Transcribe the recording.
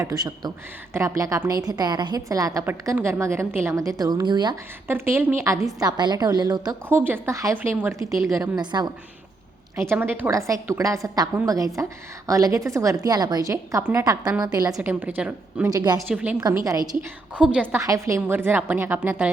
लाटू शकतो. तर आपल्या कापण्या इथे तयार आहेत. चला आता पटकन गरमागरम तेलामध्ये तळून घेऊया. तर तेल मी आधीच तापायला ठेवलेलं होतं. खूप जास्त हाय फ्लेमवरती तेल गरम नसावं. याच्यामध्ये थोडासा एक तुकडा असा टाकून बघायचा, लगेचच वरती आला पाहिजे. कापण्या टाकताना तेलाचं टेम्परेचर म्हणजे गॅसची फ्लेम कमी करायची. खूप जास्त हाय फ्लेमवर जर आपण ह्या कापण्या तळल्या.